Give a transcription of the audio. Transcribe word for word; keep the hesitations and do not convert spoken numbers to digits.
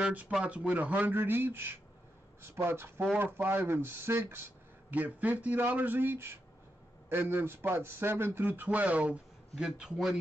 Third spots win a hundred each. Spots four, five, and six get fifty dollars each. And then spots seven through twelve get twenty.